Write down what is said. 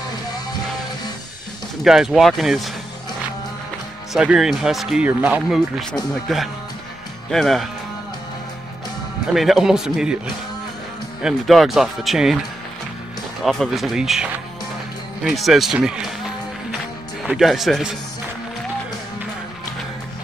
Some guy's walking his Siberian Husky or Malamute or something like that. And I mean, almost immediately. And the dog's off the chain, off of his leash. And he says to me, the guy says,